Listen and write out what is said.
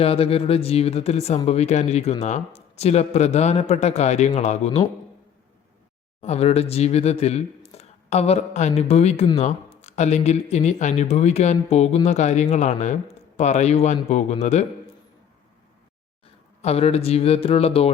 ജാതകരുടെ ജീവിതത്തിൽ സംഭവിക്കാനിരിക്കുന്ന ചില പ്രധാനപ്പെട്ട കാര്യങ്ങളാകുന്നു. അവരുടെ ജീവിതത്തിൽ അവർ അനുഭവിക്കുന്ന അല്ലെങ്കിൽ ഇനി അനുഭവിക്കാൻ പോകുന്ന കാര്യങ്ങളാണ് പറയുവാൻ പോകുന്നത്. അവരുടെ ജീവിതത്തിലുള്ള.